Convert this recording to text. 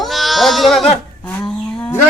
এই, জিগালা কর।